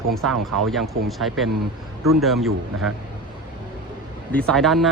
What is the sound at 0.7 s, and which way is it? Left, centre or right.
Speech, centre.